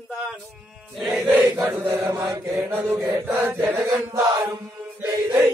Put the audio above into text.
താനും. കടുതരമായി കേണതു കേട്ട ജനകൻ താനും.